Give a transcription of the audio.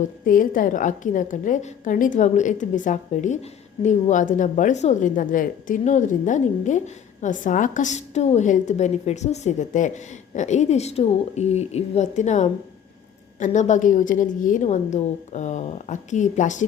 ತೇಲ್ತಾ ಇರೋ ಅಕ್ಕಿನ ಕಂಡ್ರೆ ಖಂಡಿತವಾಗ್ಲೂ ಎತ್ತು ಬಿಸಾಕಬೇಡಿ. ನೀವು ಅದನ್ನು ಬಳಸೋದ್ರಿಂದ, ಅಂದರೆ ತಿನ್ನೋದ್ರಿಂದ ನಿಮಗೆ ಸಾಕಷ್ಟು ಹೆಲ್ತ್ ಬೆನಿಫಿಟ್ಸು ಸಿಗುತ್ತೆ. ಇದಿಷ್ಟು ಇವತ್ತಿನ ಅನ್ನಭಾಗ್ಯ ಯೋಜನೆಯಲ್ಲಿ ಏನು ಒಂದು ಅಕ್ಕಿ ಪ್ಲಾಸ್ಟಿಕ್.